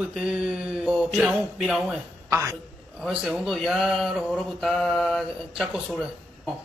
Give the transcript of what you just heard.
Piraũ, Piraũ. Ah. El segundo día roho ropyta Chaco Sur.